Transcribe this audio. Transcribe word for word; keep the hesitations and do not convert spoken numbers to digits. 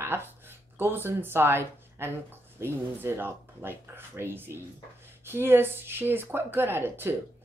Goes inside and cleans it up like crazy. He is, she is quite good at it too.